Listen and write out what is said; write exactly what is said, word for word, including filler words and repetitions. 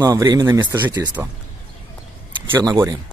Временное место жительства в Черногории.